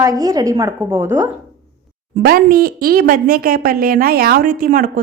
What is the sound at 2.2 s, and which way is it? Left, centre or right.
A woman's voice, right.